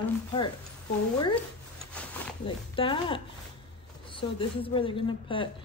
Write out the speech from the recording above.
Part forward like that. So this is where they're gonna put.